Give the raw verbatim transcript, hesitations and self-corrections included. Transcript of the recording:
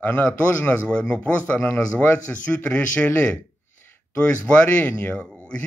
Она тоже называется, но просто она называется süt reçeli. То есть варенье.